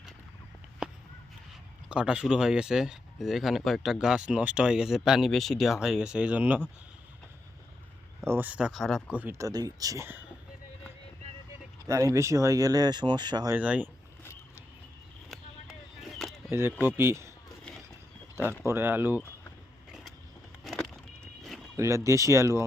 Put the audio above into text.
কাটা শুরু হয়ে গেছে। এখানে কয়েকটা গাছ নষ্ট হয়ে গেছে, পানি বেশি দেওয়া হয়ে গেছে, এই জন্য অবস্থা খারাপ কপির। তো দেখছি পানি বেশি হয়ে গেলে সমস্যা হয়ে যায়। এই যে কপি, তারপরে আলু, এগুলা দেশি আলু।